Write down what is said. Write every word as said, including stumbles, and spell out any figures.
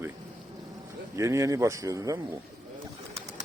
Yeni yeni başlıyordu değil mi bu?